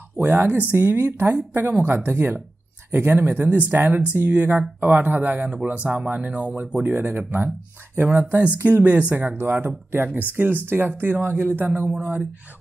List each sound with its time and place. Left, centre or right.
0.2 s speech: right